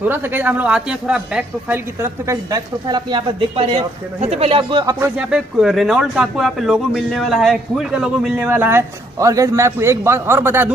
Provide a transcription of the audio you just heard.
थोड़ा सा गाइस हम लोग आते हैं थोड़ा बैक प्रोफाइल की तरफ। तो guys back profile आप यहाँ पर देख पा रहे हैं। सबसे पहले आपको यहाँ पे रेनॉल्ट का आपको यहाँ पे लोगो मिलने वाला है, क्विड का लोगो मिलने वाला है। और गाइस मैं आपको एक बात और बता दूं।